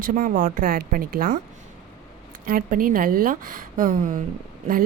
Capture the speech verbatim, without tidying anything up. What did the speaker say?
கொஞ்சமாக water add பண்ணிக்கலாம். Add பண்ணி நல்லா நல்லா.